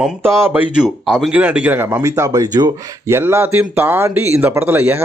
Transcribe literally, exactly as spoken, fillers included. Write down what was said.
மம்தா பைஜு அவங்களே நடிக்கிறாங்க. மமிதா பைஜு. எல்லாத்தையும் தாண்டி இந்த படத்தில் ஏக.